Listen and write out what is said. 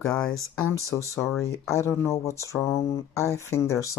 Guys, I'm so sorry. I don't know what's wrong. I think there's